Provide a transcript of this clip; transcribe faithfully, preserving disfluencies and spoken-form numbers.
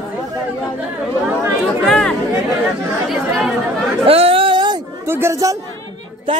ए, ए, ए, तू घर चल।